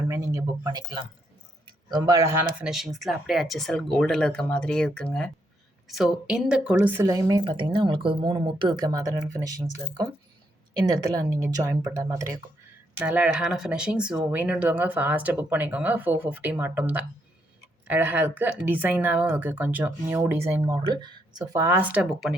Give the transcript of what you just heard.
நீங்கள் புக் பண்ணிக்கலாம். ரொம்ப அழகான ஃபினிஷிங்ஸில் அப்படியே ஹெச்எஸ்எல் கோல்டில் இருக்க மாதிரியே இருக்குங்க. ஸோ இந்த கொலுசுலையுமே பார்த்தீங்கன்னா உங்களுக்கு ஒரு மூணு முத்து இருக்க மாதிரியான ஃபினிஷிங்ஸில் இருக்கும். இந்த இடத்துல நீங்கள் ஜாயின் பண்ணுற மாதிரி இருக்கும். நல்ல அழகான ஃபினிஷிங். ஸோ வேணுன்றவங்க ஃபாஸ்ட்டாக புக் பண்ணிக்கோங்க. 450 மட்டும்தான். அழகாக இருக்குது, டிசைனாகவும் இருக்குது, கொஞ்சம் new design model. So ஃபாஸ்ட்டாக புக் பண்ணி.